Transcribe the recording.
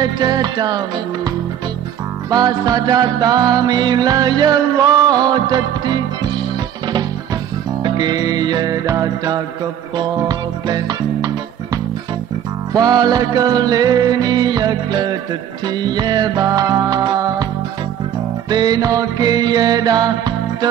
တတောင် ဘာသာတတာမီလယဝတတိကေယဒါတကပေါ်ကလေ ပွာလကလေးနီယကလတတိယေပါတေနောကေယဒါ။